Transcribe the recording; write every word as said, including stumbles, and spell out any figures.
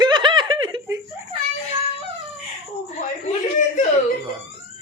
উঠবি তো।